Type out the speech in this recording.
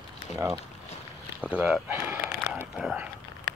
You know, look at that right there.